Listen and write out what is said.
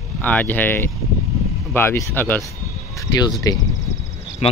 आज है 22 अगस्त, ट्यूसडे।